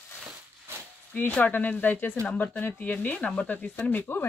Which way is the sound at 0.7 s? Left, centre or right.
Right.